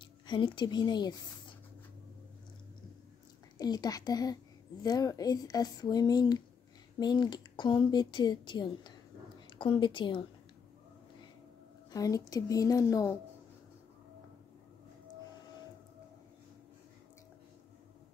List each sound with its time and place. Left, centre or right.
0.3 s a woman's voice: centre
3.5 s a woman's voice: centre
11.9 s a woman's voice: centre